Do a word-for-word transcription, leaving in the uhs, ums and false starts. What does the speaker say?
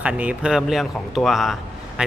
คันนี้เพิ่มเรื่องของตัว